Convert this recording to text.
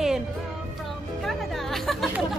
From Canada.